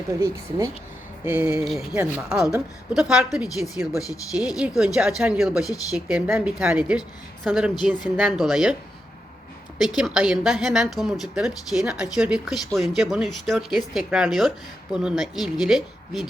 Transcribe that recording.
Böyle ikisini yanıma aldım. Bu da farklı bir cins yılbaşı çiçeği. İlk önce açan yılbaşı çiçeklerimden bir tanedir. Sanırım cinsinden dolayı. Ekim ayında hemen tomurcuklanıp çiçeğini açıyor ve kış boyunca bunu 3-4 kez tekrarlıyor. Bununla ilgili video.